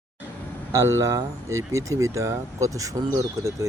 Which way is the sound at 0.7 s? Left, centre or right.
Right.